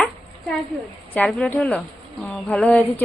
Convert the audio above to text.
4 plate হলো। ভালো হয়েছে।